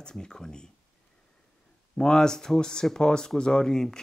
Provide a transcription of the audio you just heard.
می‌کنی. ما از تو سپاس گذاریم.